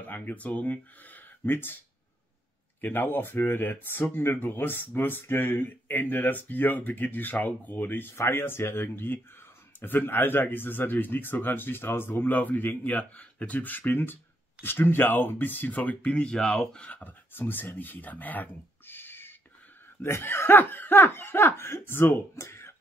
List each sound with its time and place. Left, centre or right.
0.0 s speech: left
2.8 s speech: left